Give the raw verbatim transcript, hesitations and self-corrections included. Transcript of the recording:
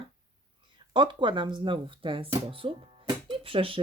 Odkładam znowu w ten sposób i przeszywam.